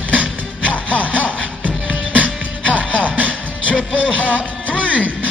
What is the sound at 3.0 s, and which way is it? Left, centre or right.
Music, right.